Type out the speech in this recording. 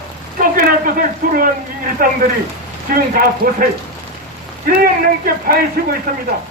쫓겨날 것을 두려워한 이 일당들이 지금 다 보세요. 1년 넘게 파헤치고 있습니다.